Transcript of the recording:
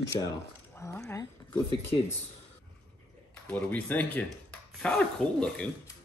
Channel. Well, all right. Good for kids. What are we thinking? Kind of cool looking.